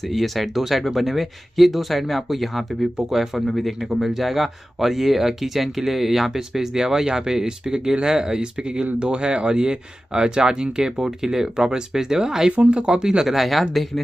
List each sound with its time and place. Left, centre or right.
0.0 s speech: centre